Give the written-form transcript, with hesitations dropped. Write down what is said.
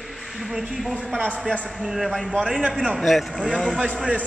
Tudo bonitinho, vamos separar as peças para o menino levar embora aí, né, Pinão? É, então daqui a pouco vai escurecer.